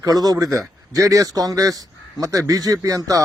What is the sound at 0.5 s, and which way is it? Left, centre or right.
A man's voice, right.